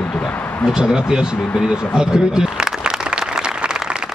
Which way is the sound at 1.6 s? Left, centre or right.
Centre.